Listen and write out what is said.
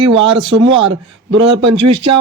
वार सोमवार 2025च्या.